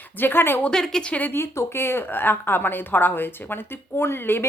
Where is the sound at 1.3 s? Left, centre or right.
Left.